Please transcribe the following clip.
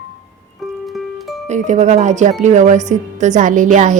तर इथे बघा भाजी आपली व्यवस्थित झालेली आहे.